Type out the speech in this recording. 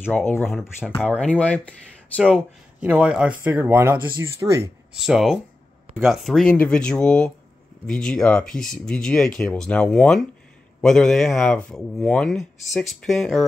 Draw over 100% power anyway. So, you know, I figured why not just use three? So we've got three individual VGA cables. Now one, whether they have 1 6-pin or